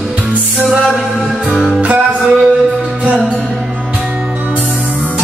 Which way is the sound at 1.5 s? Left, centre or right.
Centre.